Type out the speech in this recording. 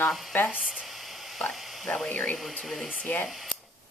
Not best, but that way you're able to really see it.